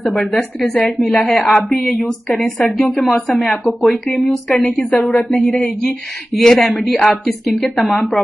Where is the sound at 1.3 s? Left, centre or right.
Left.